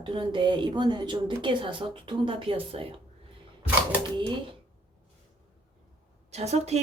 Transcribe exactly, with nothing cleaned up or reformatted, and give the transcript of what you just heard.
놔두는데 이번에는 좀 늦게 사서 두 통 다 비었어요. 여기 자석 테이프.